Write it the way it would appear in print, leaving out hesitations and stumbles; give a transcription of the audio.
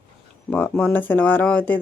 మొన్న శనివారం అయితే.